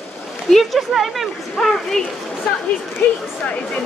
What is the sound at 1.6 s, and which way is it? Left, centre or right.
Speech, centre.